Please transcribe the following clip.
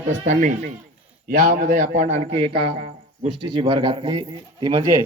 असताना यामध्ये आपण आणखी एका गोष्टीची भर घातली, ती म्हणजे.